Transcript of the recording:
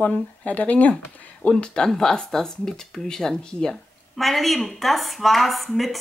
Von Herr der Ringe. Und dann war's das mit Büchern hier. Meine Lieben, das war's mit